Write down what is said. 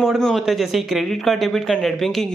Mode में होता है, जैसे credit card, debit card, net banking।